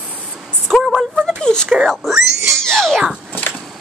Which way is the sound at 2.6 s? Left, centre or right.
Centre.